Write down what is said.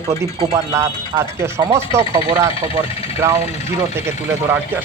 প্রদীপ কুমার নাথ আজকে সমস্ত খবরাখবর গ্রাউন্ড জিরো থেকে তুলে ধরার চেষ্টা।